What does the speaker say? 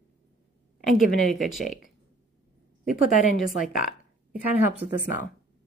And giving it a good shake. We put that in just like that. It kind of helps with the smell.